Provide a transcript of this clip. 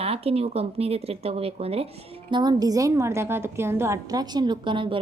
ಯಾಕೆ ನೀವು ಕಂಪ್ನಿದೇ ಥ್ರೆಡ್ ತೊಗೋಬೇಕು ಅಂದರೆ, ನಾವೊಂದು ಡಿಸೈನ್ ಮಾಡಿದಾಗ ಅದಕ್ಕೆ ಒಂದು ಅಟ್ರಾಕ್ಷನ್ ಲುಕ್ ಅನ್ನೋದು.